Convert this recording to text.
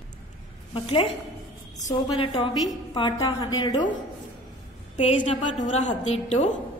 ಮಕ್ಕಳೇ, ಸೋಮನ ಟಾಮಿ ಪಾಠ 12, page number 118.